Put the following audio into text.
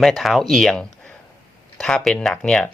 แม่เท้าเอียง ถ้าเป็นหนักเนี่ย